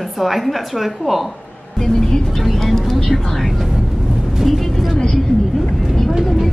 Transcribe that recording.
So I think that's really cool. History and Culture Park.